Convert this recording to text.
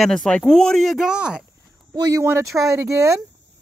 And it's like, what do you got? Well, you want to try it again?